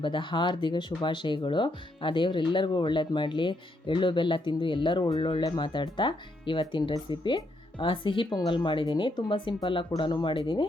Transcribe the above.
ಹಬ್ಬದ ಹಾರ್ದಿಕ ಶುಭಾಶಯಗಳು. ಆ ದೇವರೆಲ್ಲರಿಗೂ ಒಳ್ಳೇದು ಮಾಡಲಿ. ಎಳ್ಳು ಬೆಲ್ಲ ತಿಂದು ಎಲ್ಲರೂ ಒಳ್ಳೊಳ್ಳೆ ಮಾತಾಡ್ತಾ ಇವತ್ತಿನ ರೆಸಿಪಿ ಸಿಹಿ ಪೊಂಗಲ್ ಮಾಡಿದ್ದೀನಿ. ತುಂಬ ಸಿಂಪಲ್ಲಾಗಿ ಕೂಡ ಮಾಡಿದ್ದೀನಿ.